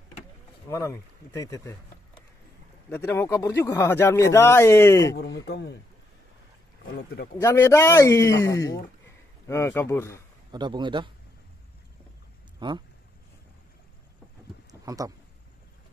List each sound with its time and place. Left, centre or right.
0.7 s speech: centre
2.9 s speech: centre
5.5 s speech: left
7.3 s speech: centre
10.5 s a man's voice: centre
12.5 s speech: centre
14.7 s a sound: centre